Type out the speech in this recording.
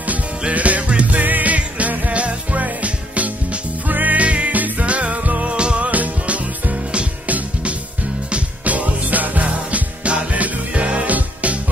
Let everything that has breath praise the Lord Most High. Hosanna, hallelujah.